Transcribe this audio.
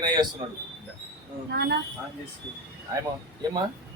చేస్తున్నాడు. నాన్న. ఆన్ చేసి. ఏమా ఏమా?